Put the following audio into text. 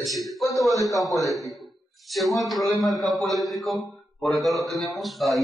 7. ¿Cuánto vale el campo eléctrico? Según el problema del campo eléctrico, por acá lo tenemos, ahí.